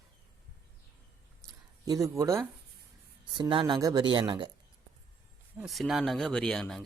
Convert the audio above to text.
இது கூட சின்னானங்க பெரியானங்க, சின்னானங்க பெரியானங்க.